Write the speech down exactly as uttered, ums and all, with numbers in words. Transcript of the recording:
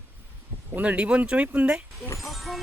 오늘 리본이 좀 이쁜데? 예뻐.